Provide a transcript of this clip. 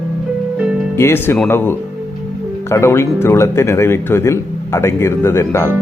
இயேசுவின் உணவு கடவுளின் திருவுளத்தை நிறைவேற்றுவதில் அடங்கியிருந்தது என்றால்,